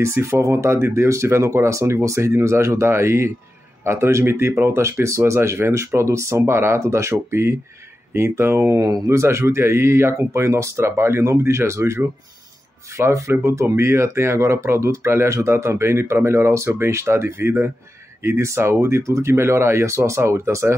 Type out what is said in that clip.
E se for a vontade de Deus, estiver no coração de vocês de nos ajudar aí a transmitir para outras pessoas as vendas, os produtos são baratos da Shopee. Então, nos ajude aí e acompanhe o nosso trabalho em nome de Jesus, viu? Flávio Flebotomia tem agora produto para lhe ajudar também e para melhorar o seu bem-estar de vida e de saúde e tudo que melhora aí a sua saúde, tá certo?